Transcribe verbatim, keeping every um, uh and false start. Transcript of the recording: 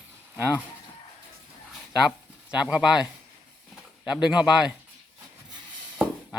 เอา จับ จับเข้าไป จับดึงเข้าไป